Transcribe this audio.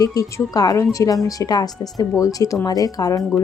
কিছু কারণ ছিল, আমি সেটা আস্তে আস্তে বলছি তোমাদের কারণগুলো।